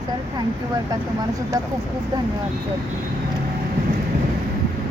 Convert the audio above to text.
Sir, thank you बरं का. तुम्हाला सुद्धा खूप खूप धन्यवाद सर.